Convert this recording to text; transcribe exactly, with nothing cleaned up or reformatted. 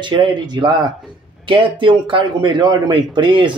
Tirar ele de lá, quer ter um cargo melhor numa empresa.